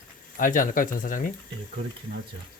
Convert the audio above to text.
알지 않을까요, 전 사장님? 예, 그렇긴 하죠.